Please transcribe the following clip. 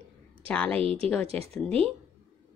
చాలా ఈజీగా వచ్చేస్తుంది.